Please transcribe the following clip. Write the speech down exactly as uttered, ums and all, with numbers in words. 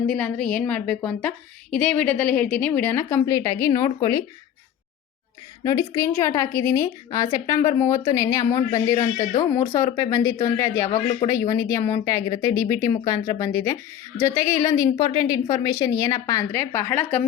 ಬಂದಿಲ್ಲ ಅಂದರೆ ಏನು ಮಾಡಬೇಕು ಅಂತ ಇದೇ ವಿಡಿಯೋದಲ್ಲಿ ಹೇಳ್ತೀನಿ. ವಿಡಿಯೋನ ಕಂಪ್ಲೀಟಾಗಿ ನೋಡ್ಕೊಳ್ಳಿ. ನೋಡಿ, ಸ್ಕ್ರೀನ್ಶಾಟ್ ಹಾಕಿದ್ದೀನಿ. ಸೆಪ್ಟೆಂಬರ್ ಮೂವತ್ತು ನಿನ್ನೆ ಅಮೌಂಟ್ ಬಂದಿರೋಂಥದ್ದು. ಮೂರು ಸಾವಿರ ರೂಪಾಯಿ ಬಂದಿತ್ತು ಅಂದರೆ ಅದು ಯಾವಾಗಲೂ ಕೂಡ ಯುವನಿಧಿ ಅಮೌಂಟೇ ಆಗಿರುತ್ತೆ. D B T ಮುಖಾಂತರ ಬಂದಿದೆ. ಜೊತೆಗೆ ಇಲ್ಲೊಂದು ಇಂಪಾರ್ಟೆಂಟ್ ಇನ್ಫಾರ್ಮೇಷನ್ ಏನಪ್ಪ ಅಂದರೆ, ಬಹಳ ಕಮ್ಮಿ.